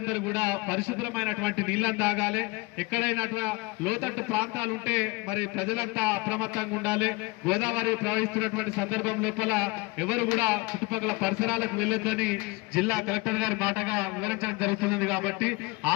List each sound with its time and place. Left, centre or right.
0.1 s a man's voice: right